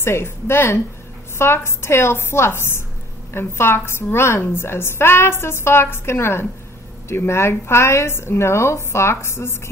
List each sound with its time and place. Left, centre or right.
0.0 s a woman's voice: left